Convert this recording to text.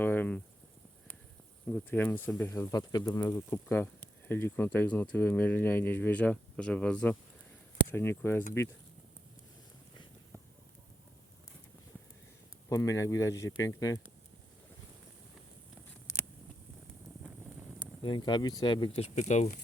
Gotujemy sobie herbatkę do mojego kubka Helikon z motywem jelenia i niedźwiedzia. Proszę bardzo. W czajniku Esbit. Płomień, jak widać, dzisiaj piękny. Rękawice, jakby ktoś pytał.